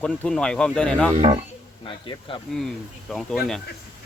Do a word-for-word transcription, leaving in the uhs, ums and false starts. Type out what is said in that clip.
คนทุนหน่อยพร้อมตัวเนี่ยเนาะ น่าเก็บครับ อืมสองตัวเนี่ย